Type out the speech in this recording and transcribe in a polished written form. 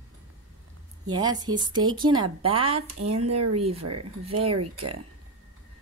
Yes, he's taking a bath in the river. Very good.